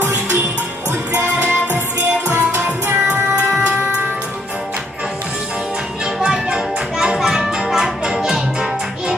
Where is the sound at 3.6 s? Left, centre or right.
Right.